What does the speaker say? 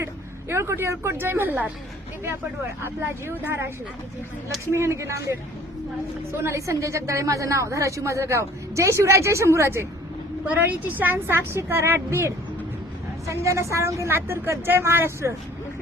येळकोट येळकोट जय मल्हार. दिव्या पडवळ, आपला जीव धाराशिव. लक्ष्मी हेनगे, नांदेड. सोनाली संजय जगदाळे माझं नाव, धाराशिव माझं गाव. जय शिवराय, जय शंभूराजे. परळीची शान साक्षी कराड, बीड. संजना साळुंके, लातूरकर, जय महाराष्ट्र.